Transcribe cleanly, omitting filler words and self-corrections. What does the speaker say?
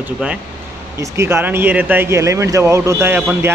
चुका है। इसके कारण ये रहता है कि एलिमेंट जब आउट होता है अपन ध्यान।